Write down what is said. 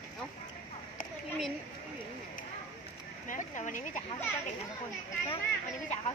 พี่มิ้น แม่เดี๋ยววันนี้พี่จ๋าเข้าชุดเจ้าเด็กนะทุกคน วันนี้พี่จ๋าเข้า